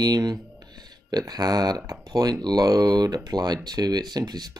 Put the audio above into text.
That had a point load applied to it, simply.